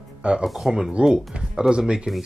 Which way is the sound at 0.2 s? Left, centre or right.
Right.